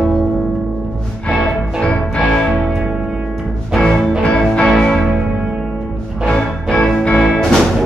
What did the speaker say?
(no speech)